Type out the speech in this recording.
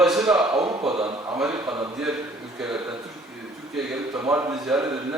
Dolayısıyla Avrupa'dan, Amerika'dan, diğer ülkelerden Türkiye'ye gelip de Mardin'i ziyaret edenler.